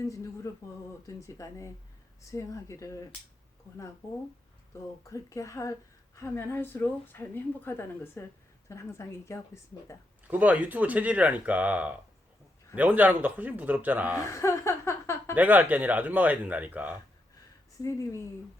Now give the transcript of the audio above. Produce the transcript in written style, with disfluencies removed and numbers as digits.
누구를 보든지 간에 수행하기를 권하고 또 그렇게 하면 할수록 삶이 행복하다는 것을 저는 항상 얘기하고 있습니다. 그거 봐, 유튜브 체질이라니까. 내 혼자 하는 것보다 훨씬 부드럽잖아. 내가 할 게 아니라 아줌마가 해야 된다니까. 선생님이.